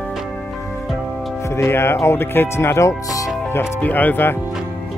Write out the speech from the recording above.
For the older kids and adults, you have to be over